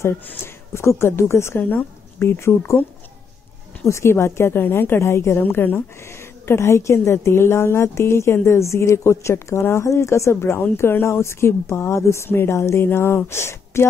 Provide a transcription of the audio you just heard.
उसको कद्दूकस करना बीटरूट को। उसके बाद क्या करना है, कढ़ाई गरम करना, कढ़ाई के अंदर तेल डालना, तेल के अंदर ज़ीरे को चटकाना, हल्का सा ब्राउन करना, उसके बाद उसमें डाल देना प्याज।